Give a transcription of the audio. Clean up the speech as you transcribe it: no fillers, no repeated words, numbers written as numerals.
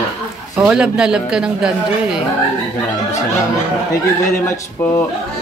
Oh, love na love ka ng Danjoy eh. Ay, grabe, salamat po. Thank you very much po.